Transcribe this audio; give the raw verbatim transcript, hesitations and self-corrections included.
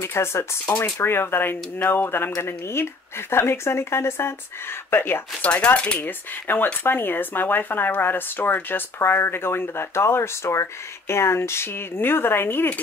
Because it's only three of that I know that I'm gonna need, if that makes any kind of sense. But yeah, so I got these. And what's funny is my wife and I were at a store just prior to going to that dollar store, and she knew that I needed these.